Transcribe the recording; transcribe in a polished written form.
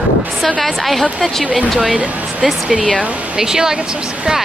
So guys, I hope that you enjoyed this video. Make sure you like and subscribe.